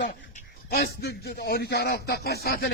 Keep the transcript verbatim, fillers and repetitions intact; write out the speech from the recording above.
Kaç on iki Aralık'ta kaç tatil.